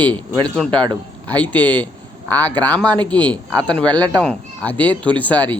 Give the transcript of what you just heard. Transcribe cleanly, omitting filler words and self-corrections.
వెళుతుంటాడు. అయితే ఆ గ్రామానికి అతను వెళ్ళటం అదే తొలిసారి.